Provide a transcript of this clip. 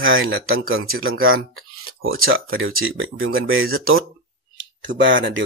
Hai là tăng cường chức năng gan, hỗ trợ và điều trị bệnh viêm gan B rất tốt. Thứ ba là điều.